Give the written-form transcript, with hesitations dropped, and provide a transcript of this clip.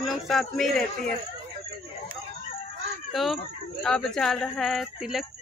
लोग साथ में ही रहती है। तो अब चल रहा है तिलक।